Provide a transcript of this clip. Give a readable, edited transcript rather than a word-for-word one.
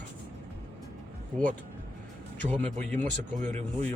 От чого ми боїмося, коли ревнуємо.